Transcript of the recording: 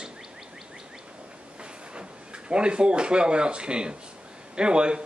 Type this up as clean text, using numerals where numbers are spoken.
24 12-ounce cans. Anyway,